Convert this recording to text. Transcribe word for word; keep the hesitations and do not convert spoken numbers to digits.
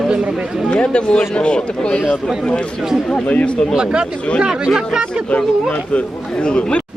Я довольна, що такое. Надання документів на її встановлення. Сьогодні так, документи були.